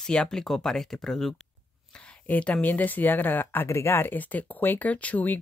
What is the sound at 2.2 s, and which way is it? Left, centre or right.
Speech, left.